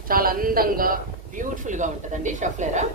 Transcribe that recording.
చాలా అందంగా బ్యూటిఫుల్గా ఉంటుందండి షఫ్లెరా.